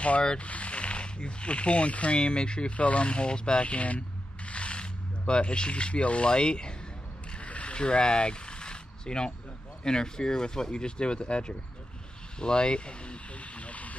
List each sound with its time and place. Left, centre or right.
0.4 s speech: left
2.2 s speech: left
2.8 s speech: left
3.1 s speech: left
3.6 s speech: left
4.5 s zipper: left
6.3 s speech: left
7.3 s mechanisms: left
7.7 s a sound: left
9.8 s speech: left
12.4 s a sound: left